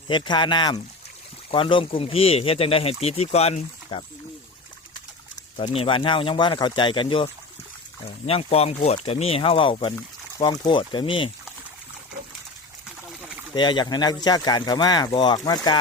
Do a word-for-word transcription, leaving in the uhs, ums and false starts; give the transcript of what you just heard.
เฮ็ดค่าน้ำ ก่อนลงกรุงพี่เฮ็ดจังไดให้ติดที่ก่อนครับ ตอนนี้บ้านเฮายังบ่ทันเข้าใจกันอยู่ เออยังปองโพดก็มีเฮาเว้ากันปองโพดก็มี แต่อยากให้นักวิชาการเข้ามาบอกมากล่าว